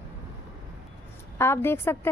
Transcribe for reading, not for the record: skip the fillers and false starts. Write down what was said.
आप देख सकते।